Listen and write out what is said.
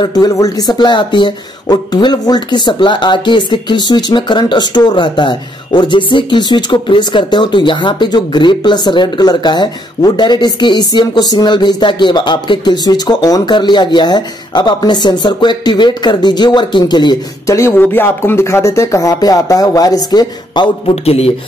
12 volt की supply आती है और 12 वोल्ट की सप्लाई आके इसके किल स्विच में करंट स्टोर रहता है। और जैसे किल स्विच को प्रेस करते हो तो यहाँ पे जो grey plus red colour का है वो डायरेक्ट इसके ECM को सिग्नल भेजता है कि आपके किल स्विच को ऑन कर लिया गया है, अब अपने सेंसर को एक्टिवेट कर दीजिए वर्किंग के लिए। चलिए वो भी आपको हम दिखा देते हैं कहाँ पे आता है वायर इसके आउटपुट के लिए।